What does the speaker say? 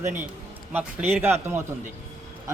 అని మాకు క్లియర్గా అర్థమవుతుంది.